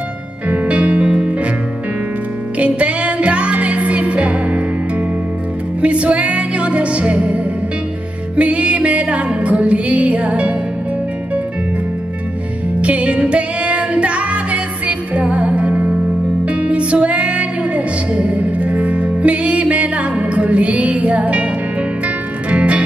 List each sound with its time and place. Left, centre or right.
0.5 s music: right
2.6 s music: right
5.8 s music: right
12.8 s music: right